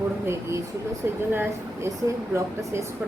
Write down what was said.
হয়ে গিয়েছিলো, সেই জন্য এসে ব্লগটা শেষ।